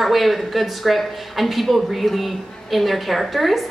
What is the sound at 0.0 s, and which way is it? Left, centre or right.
A woman's voice, centre.